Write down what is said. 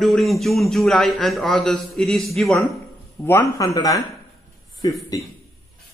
During June, July and August, it is given 150.